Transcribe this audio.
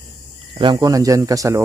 Alam ko nandyan ka sa loob.